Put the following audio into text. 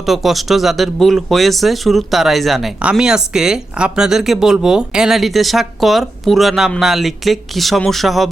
কত কষ্ট, যাদের ভুল হয়েছে শুধু তারাই জানে। আমি আজকে আপনাদেরকে বলবো এনআইডিতে স্বাক্ষর পুরো নাম না লিখলে কি সমস্যা হবে।